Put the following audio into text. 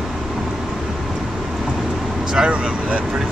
'Cause I remember that pretty